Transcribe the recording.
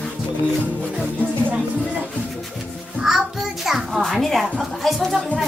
아프다. 어, 아니다. 아니, 손 잡고 해봐.